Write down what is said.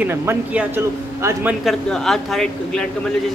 मन किया चलो आज मन कर, आज थायराइड ग्लैंड का मतलब जैसे।